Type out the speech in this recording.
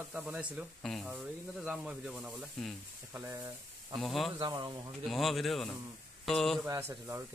এটা বনাইছিলোঁ আৰু এইকেইদিনতে যাম মই ভিডিঅ' বনাবলৈ। এইফালে যাম আৰু ম'হৰ ভিডিঅ' বনাম। পাই আছে আৰু।